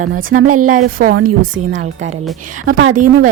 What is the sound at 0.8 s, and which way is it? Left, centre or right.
Speech, right.